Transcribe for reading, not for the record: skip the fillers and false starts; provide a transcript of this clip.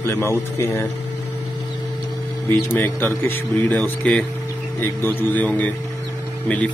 प्लेमाउथ के हैं, बीच में एक टर्किश ब्रीड है उसके एक दो चूजे होंगे, मिली।